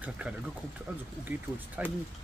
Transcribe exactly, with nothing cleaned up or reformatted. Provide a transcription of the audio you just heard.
Hat keiner geguckt. Also U G-Tools Tiny.